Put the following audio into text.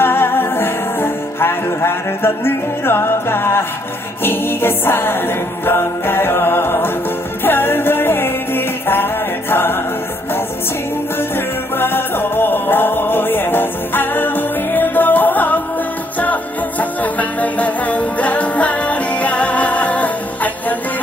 하루하루 더 늘어가. 이게 사는 건가요? 별별 얘기 다 했던 친구들과도 yeah. 아무 일도 없는 척 자꾸만 한단 말이야.